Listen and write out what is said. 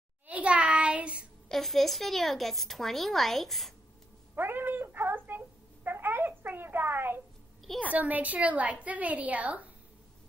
Hey guys! If this video gets 20 likes, we're going to be posting some edits for you guys. Yeah. So make sure to like the video.